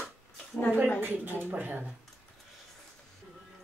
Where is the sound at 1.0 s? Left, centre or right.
Right.